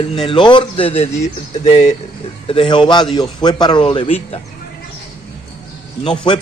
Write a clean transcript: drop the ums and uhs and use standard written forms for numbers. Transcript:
En el orden de Jehová Dios fue para los levitas. No fue.